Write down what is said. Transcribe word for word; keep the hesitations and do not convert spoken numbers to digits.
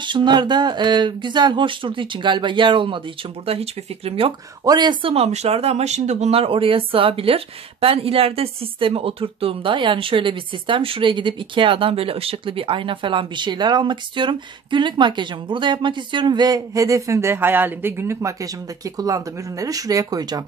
Şunlar da e, güzel, hoş durduğu için galiba yer olmadığı için burada hiçbir fikrim yok. Oraya sığmamışlardı ama şimdi bunlar oraya sığabilir. Ben ileride sistemi oturttuğumda, yani şöyle bir sistem, şuraya gidip Ikea'dan böyle ışıklı bir ayna falan bir şeyler almak istiyorum. Günlük makyajımı burada yapmak istiyorum ve hedefimde, hayalimde günlük makyajımdaki kullandığım ürünleri şuraya koyacağım.